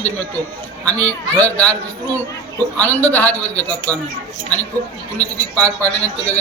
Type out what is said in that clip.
मिळतो. आम्ही घरदार विसरून खूप आनंद 10 दिवस घेत असतो आम्ही आणि खूप पुण्यतिथी पार पाडल्यानंतर.